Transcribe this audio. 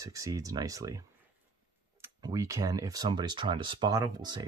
Succeeds nicely. We can, if somebody's trying to spot him, we'll say,